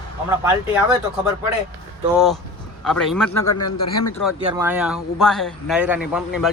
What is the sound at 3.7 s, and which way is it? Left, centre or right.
Speech, left.